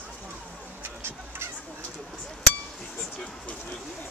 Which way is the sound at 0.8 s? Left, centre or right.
Right.